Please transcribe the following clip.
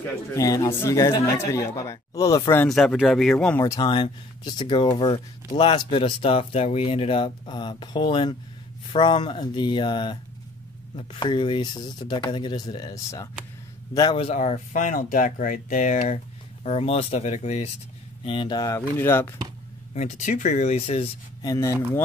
And I'll see you guys in the next video. Bye-bye. Hello, friends. Dapper Drabby here one more time, just to go over the last bit of stuff that we ended up pulling from the pre-release. Is this the deck? I think it is. It is. So that was our final deck right there, or most of it at least. And we went to two pre-releases and then one.